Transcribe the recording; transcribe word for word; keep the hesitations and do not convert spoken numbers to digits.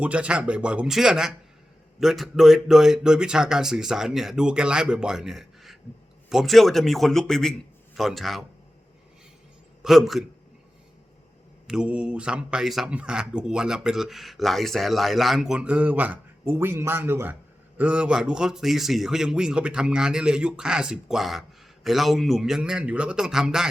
คุณชัชชาติบ่อยๆ ผมเชื่อนะ โดยโดยโดยโดยวิชาการสื่อสารเนี่ย ดูแกไลฟ์บ่อยๆ เนี่ย ผมเชื่อว่าจะมีคนลุกไปวิ่งตอนเช้า เพิ่มขึ้น ดูซ้ำไปซ้ำมาดูวันละเป็นหลายแสนหลายล้านคน เออว่ะกูวิ่งมั่งด้วยว่ะเออว่ะดูเขาตีสี่เขายังวิ่งเขาไปทำงานได้เลยอายุห้าสิบกว่าไอเราหนุ่มยังแน่นอยู่เราก็ต้องทำได้